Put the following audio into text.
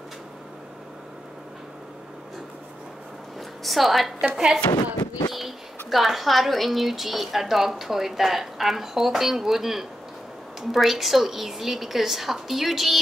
So at the pet club, we got Haru and Yuuji a dog toy that I'm hoping wouldn't break so easily because Yuuji